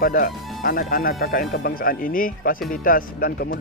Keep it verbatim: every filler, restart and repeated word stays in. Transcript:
Pada anak-anak K K N Kebangsaan ini fasilitas dan kemudahan.